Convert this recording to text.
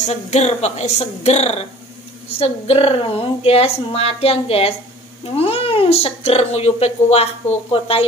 Seger, pokoknya seger. Seger, guys, madang, guys. Seger nguyupe kuah kota.